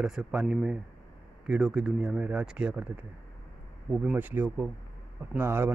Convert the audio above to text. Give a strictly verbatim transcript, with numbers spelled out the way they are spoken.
तरह से पानी में कीड़ों की दुनिया में राज किया करते थे। वो भी मछलियों को अपना आहार।